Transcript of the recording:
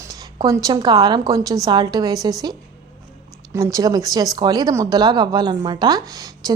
కొంచెం కారం, కొంచెం సాల్ట్ వేసేసి మంచిగా మిక్స్ చేసుకోవాలి. ఇది ముద్దలాగా అవ్వాలన్నమాట.